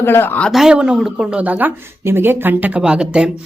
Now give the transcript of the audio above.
ಆದಾಯವನ್ನು ಹುಡ್ಕೊಂಡು ಹೋದಾಗ ನಿಮಗೆ ಕಂಟಕವಾಗುತ್ತೆ.